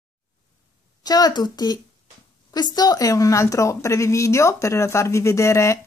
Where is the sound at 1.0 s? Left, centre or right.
Left.